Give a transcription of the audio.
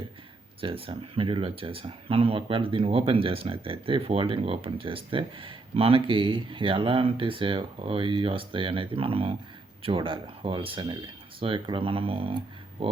చేసాం, మిడిల్లో చేసాం. మనం ఒకవేళ దీన్ని ఓపెన్ చేసినట్టయితే, ఫోల్డింగ్ ఓపెన్ చేస్తే మనకి ఎలాంటి ఇవి వస్తాయి అనేది మనము చూడాలి, హోల్స్ అనేవి. సో ఇక్కడ మనము.